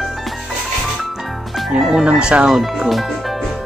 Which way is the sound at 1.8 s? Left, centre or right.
Centre.